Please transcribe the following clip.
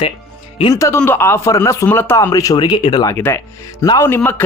ಇಂಥದೊಂದು offer ಅನ್ನ ಸುಮಲತಾ ಅಂಬರೀಶ್ ಅವರಿಗೆ ಇಡಲಾಗಿದೆ. ನಾವು ನಿಮ್ಮ.